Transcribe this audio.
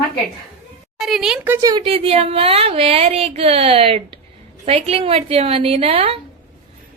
Market. ಸರಿ, ನೀನ್ ಖುಷಿ ಬಿಟ್ಟಿದ್ಯಮ್ಮ. Very good. Cycling ಮಾಡ್ತೀಯಮ್ಮ ನೀನು?